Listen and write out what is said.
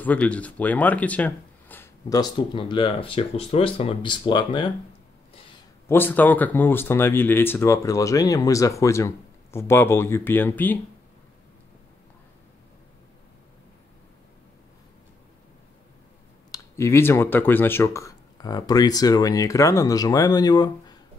Выглядит в Play Market, доступно для всех устройств, оно бесплатное. После того, как мы установили эти два приложения, мы заходим в Bubble UPnP. И видим вот такой значок проецирования экрана, нажимаем на него.